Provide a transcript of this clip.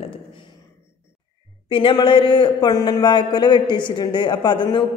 പിന്നെ നമ്മളൊരു പൊണ്ണൻ വാഴക്കൊല വെട്ടിച്ചിട്ടുണ്ട്. അപ്പോൾ അതൊന്ന്.